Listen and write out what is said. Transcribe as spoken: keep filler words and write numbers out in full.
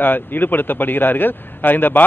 ஈடுபடுத்தப்படுகிறார்கள். இந்த.